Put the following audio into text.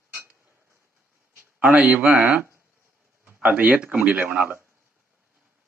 ஆனால் இவன் அதை ஏற்றுக்க முடியல இவனால்.